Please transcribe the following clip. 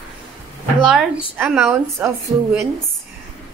Large amounts of fluids.